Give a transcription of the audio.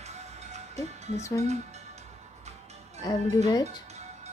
Okay, this one I will do red.